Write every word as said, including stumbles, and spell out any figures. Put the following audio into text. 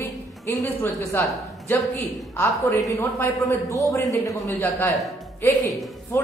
English storage के साथ, जबकि आपको Redmi Note five Pro में दो वेरिएंट देखने को मिल जाता है, एक है।